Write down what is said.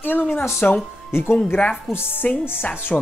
Iluminação e com gráficos sensacionais.